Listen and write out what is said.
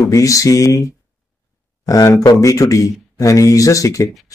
B, C, and from B to D, and E is a CK.